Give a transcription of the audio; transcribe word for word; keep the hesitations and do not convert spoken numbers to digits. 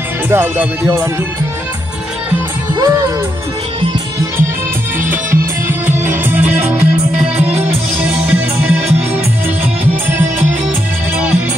Udah, udah video langsung.